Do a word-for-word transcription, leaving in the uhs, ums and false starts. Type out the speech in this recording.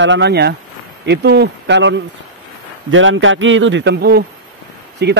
Perjalanannya itu kalau jalan kaki itu ditempuh sekitar.